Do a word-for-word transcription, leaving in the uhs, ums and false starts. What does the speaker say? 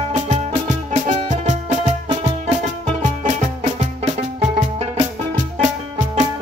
(no speech)